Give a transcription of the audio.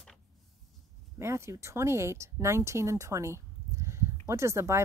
Matthew 28, 19 and 20. What does the Bible